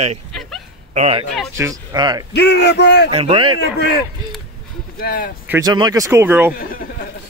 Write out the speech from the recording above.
All right. She's all right. Get in there, Brent! And Brent. Get in there, Brent. Treats him like a schoolgirl.